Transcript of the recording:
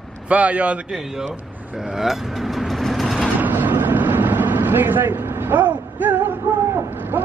5 yards again, yo. Niggas ain't, oh, get on the ground.